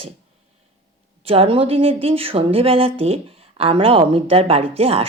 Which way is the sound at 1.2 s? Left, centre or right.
Right.